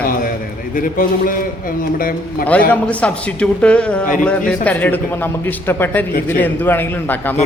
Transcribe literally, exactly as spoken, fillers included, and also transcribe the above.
അതെ അതെ അതെ ഇതിലിപ്പോൾ നമ്മൾ നമ്മുടെ അതായത് നമുക്ക് സബ്സ്റ്റിറ്റ്യൂട്ട് നമ്മൾ അരിക്ക് തിരഞ്ഞെടുക്കുമ്പോൾ നമുക്ക് ഇഷ്ടപ്പെട്ട രീതിയിൽ എന്ത് വേണമെങ്കിലും ഉണ്ടാക്കാം.